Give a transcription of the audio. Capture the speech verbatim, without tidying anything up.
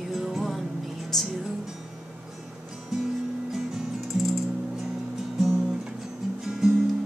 You want me to.